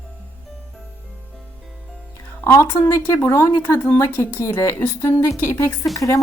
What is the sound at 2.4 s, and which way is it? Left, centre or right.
Speech, left.